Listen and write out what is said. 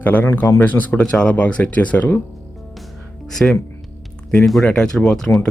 Colour and combinations కూడా చాలా బాగా సెట్ చేశారు. సేమ్ దీనికి కూడా అటాచ్డ్ బాత్రూమ్ ఉంటుంది.